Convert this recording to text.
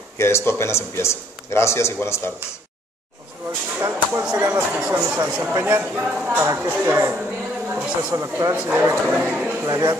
Que esto apenas empieza. Gracias y buenas tardes. ¿Cuáles serían las funciones a desempeñar para que este proceso electoral se lleve con claridad?